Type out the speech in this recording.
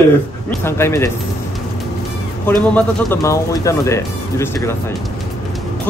3回目です。これもまたちょっと間を置いたので許してください。